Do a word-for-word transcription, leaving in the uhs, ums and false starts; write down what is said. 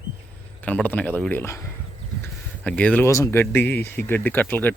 కనపడుతున్నాయి కదా వీడియోలో. ఆ గేదెల కోసం గడ్డి, ఈ గడ్డి కట్టలు కట్టి.